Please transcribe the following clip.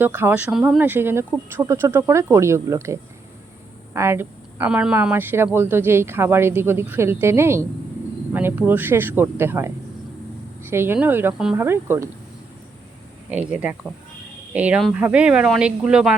তো খাওয়া সম্ভব না, সেই জন্য খুব ছোটো ছোটো করে করি ওগুলোকে। আর আমার মা মাসিরা বলতো যে এই খাবার এদিক ওদিক ফেলতে নেই, মানে পুরো শেষ করতে হয়, সেই জন্য ওই রকমভাবেই করি। এই যে দেখো এইরমভাবে এবার অনেকগুলো।